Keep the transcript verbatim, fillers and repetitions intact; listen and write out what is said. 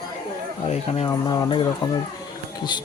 আর এখানে আপনার অনেক রকমের।